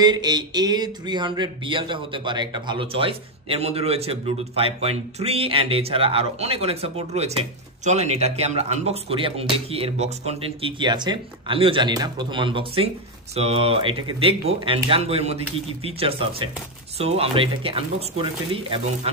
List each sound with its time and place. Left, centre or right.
0.0 s speech: centre